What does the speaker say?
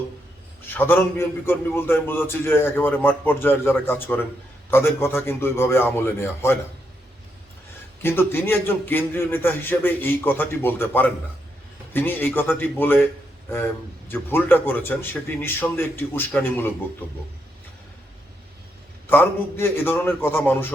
সাধারণ বিএনপি কর্মী বলতে আমি বোঝাচ্ছি যে একেবারে মাঠ পর্যায়ের যারা কাজ করেন তাদের কথা কিন্তু ওইভাবে আমলে নেওয়া হয় না। কিন্তু তিনি একজন কেন্দ্রীয় নেতা হিসেবে এই কথাটি বলতে পারেন না। তিনি এই কথাটি বলে যে ভুলটা করেছেন সেটি নিঃসন্দেহে একটি উস্কানিমূলক বক্তব্য। তার মুখ দিয়ে এ ধরনের কথা মানুষ।